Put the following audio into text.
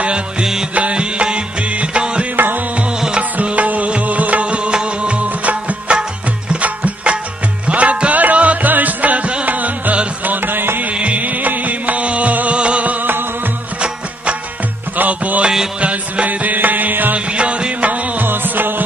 دیده بیدار ما سوخت. اگر آتش زدن در خانه ما، قبای تزویر اغیار ما.